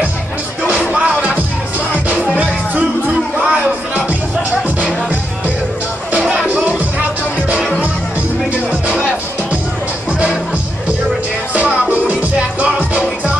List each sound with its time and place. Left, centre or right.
0.9 s music: centre
2.3 s music: right
3.3 s a sound: right
6.5 s music: right
11.5 s music: right